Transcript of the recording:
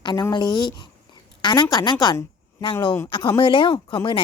อ่ะน้องมะลิ อ่ะนั่งก่อนนั่งก่อน นั่งลงอ่ะขอมือเร็วขอมือหน่อย